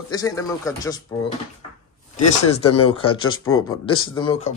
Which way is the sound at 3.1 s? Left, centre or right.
Left.